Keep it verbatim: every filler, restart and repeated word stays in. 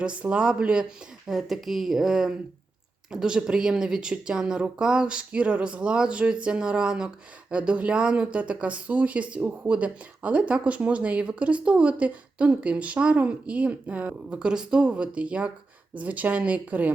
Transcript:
Розслаблює, такий дуже приємне відчуття на руках, шкіра розгладжується на ранок, доглянута, така сухість уходить, але також можна її використовувати тонким шаром і використовувати як звичайний крем.